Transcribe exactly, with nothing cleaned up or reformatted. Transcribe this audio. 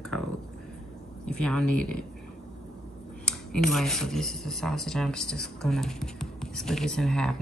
Code if y'all need it. Anyway, so this is the sausage. I'm just gonna split this in half.